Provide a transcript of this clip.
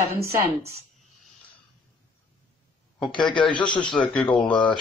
Okay guys, this is the Google